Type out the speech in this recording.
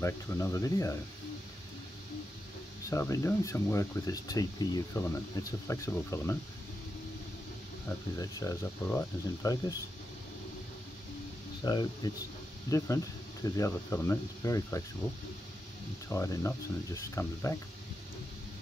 Back to another video. So I've been doing some work with this TPU filament. It's a flexible filament. Hopefully that shows up alright and is in focus. So it's different to the other filament. It's very flexible. You tie it in knots and it just comes back.